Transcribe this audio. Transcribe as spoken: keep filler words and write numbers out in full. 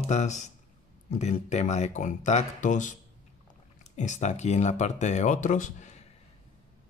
Del tema de contactos, está aquí en la parte de otros.